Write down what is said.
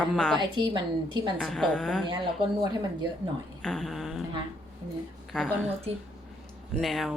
แล้วก็ไอ้ที่มัน stroke ตรงเนี้ยเราก็นวดให้มันเยอะหน่อย อ่าฮะ นะคะตรงเนี้ย ค่ะ แล้วก็นวดที่ แนว